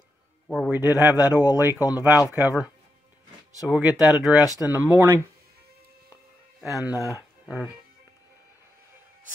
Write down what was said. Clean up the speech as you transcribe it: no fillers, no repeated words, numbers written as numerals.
where we did have that oil leak on the valve cover. So we'll get that addressed in the morning, and or